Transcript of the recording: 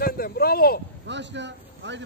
Senden bravo. Başla. Haydi.